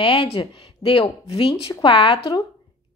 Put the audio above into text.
Média deu 24.